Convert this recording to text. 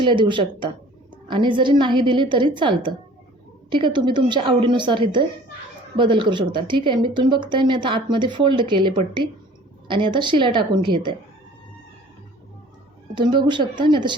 शिलाई देऊ शकता आणि जरी नाही दिली तरी चालतं. ठीक आहे, तुम्ही तुमच्या आवडीनुसार इथं बदल करू शकता. ठीक आहे, तुम्ही बघताय मी आता आतमध्ये फोल्ड केले पट्टी आणि आता शिलाई टाकून घेत आहे. तुम्ही बघू शकता मी आता.